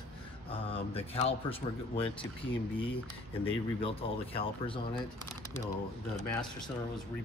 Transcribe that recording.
The calipers went to P&B and they rebuilt all the calipers on it. You know, the master cylinder was rebuilt.